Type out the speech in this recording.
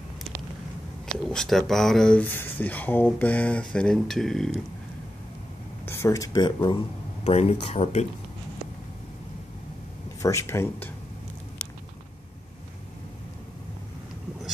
Okay, we'll step out of the hall bath and into the first bedroom. Brand new carpet, fresh paint.